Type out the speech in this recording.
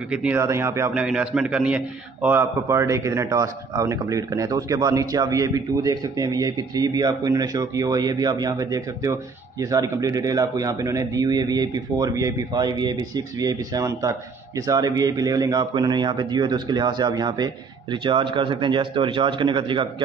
कितनी ज़्यादा यहाँ पे आपने इन्वेस्टमेंट करनी है और आपको पर डे कितने टास्क आपने कंप्लीट करने हैं। तो उसके बाद नीचे आप VIP 2 देख सकते हैं, VIP 3 भी आपको इन्होंने शो किया हुआ है, ये भी आप यहाँ पे देख सकते हो। ये सारी कंप्लीट डिटेल आपको यहाँ पे इन्होंने दी हुई है। VIP 4, VIP 5, VIP 6, VIP 7 तक ये सारे VIP levelling आपको इन्होंने यहाँ पे दी हुई है। तो उसके लिहाज से आप यहाँ पे रिचार्ज कर सकते हैं। जैसे तो रिचार्ज करने का तरीका क्या।